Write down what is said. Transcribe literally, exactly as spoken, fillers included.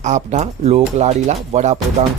આપના લોકલાડીલા વડાપ્રધાન.